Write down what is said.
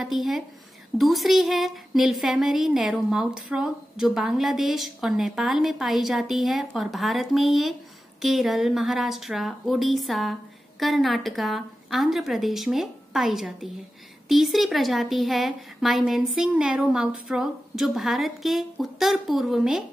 जाती है। दूसरी है नीलफैमरी narrow mouth frog, जो बांग्लादेश और नेपाल में पाई जाती है और भारत में ये केरल, महाराष्ट्र, ओडिशा, कर्नाटका, आंध्र प्रदेश में पाई जाती है। तीसरी प्रजाति है माइमेंसिंग narrow mouth frog, जो भारत के उत्तर पूर्व में